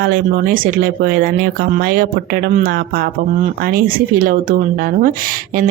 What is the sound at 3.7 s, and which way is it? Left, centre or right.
Speech, right.